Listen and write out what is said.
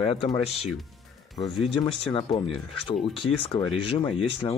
Этом Россию. В видимости напомнит, что у киевского режима есть на